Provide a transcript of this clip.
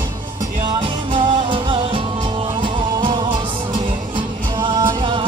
يا إمام الرسل. يا.